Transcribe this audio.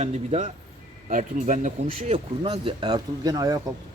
Bir daha. Ertuğrul benimle konuşuyor ya, kurnaz ya. Ertuğrul gene ayağa kalktı.